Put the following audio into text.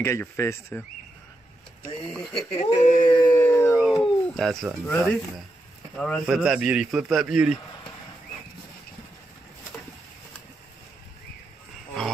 Get your face too. Damn. That's what I'm Ready? talking about. All right. Flip that beauty, flip that beauty.